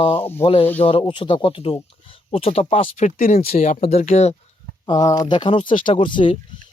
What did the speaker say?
বলে যে ওর উচ্চতা কতটুকু। উচ্চতা 5 ফিট 3 ইঞ্চি। আপনাদেরকে দেখানোর চেষ্টা করছি।